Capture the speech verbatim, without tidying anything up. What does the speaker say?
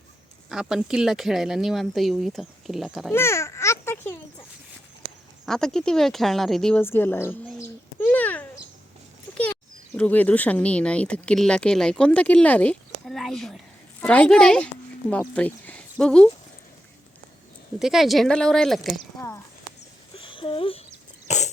आपण किल्ला खेळायला निवांत येऊ इथं किल्ला करायला. आता खेळायचं. आता किती वेळ खेळणार आहे? दिवस गेलाय. ऋग्वेद ऋषांगनी ना इथं किल्ला केलाय. कोणता किल्ला रे? रायगड. रायगड आहे. बापरे, बघू. ते काय झेंडा लावून राहिला का काय? हा.